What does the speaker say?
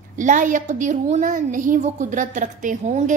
ला यक़दिरून, नहीं वो कुदरत रखते होंगे।